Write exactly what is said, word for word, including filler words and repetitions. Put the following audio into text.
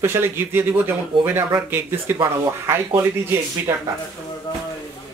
Specially gift দিয়ে দিব, যেমন ওভেনে আমরা কেক বিস্কিট বানাবো, হাই কোয়ালিটি যে এগ বিটারটা।